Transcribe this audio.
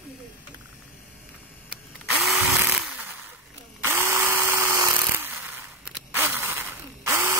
(no speech)